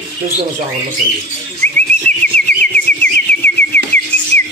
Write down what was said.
تسلم يا صاحبي، الله يخليك.